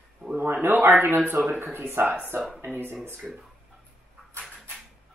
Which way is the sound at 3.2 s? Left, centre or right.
Centre.